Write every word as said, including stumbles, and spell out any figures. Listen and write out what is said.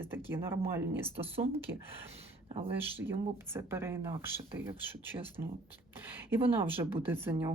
Такі нормальні стосунки, але ж йому б це переінакшити, якщо чесно. От. І вона вже буде за нього.